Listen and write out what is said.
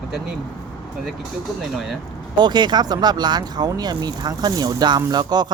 มันจะนิ่ม มันจะกินกรุบๆหน่อยๆนะ โอเคครับสำหรับร้านเขาเนี่ยมีทั้งข้าวเหนียวดำแล้วก็